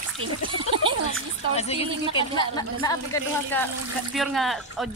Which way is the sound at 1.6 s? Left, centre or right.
Centre.